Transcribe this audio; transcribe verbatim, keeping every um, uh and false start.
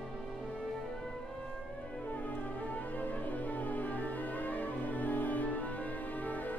(no speech)